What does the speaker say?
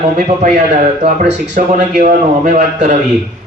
Mummy papa યાદ આવે તો આપણે શિક્ષકોને કહેવાનું, અમે વાત કરાવીએ.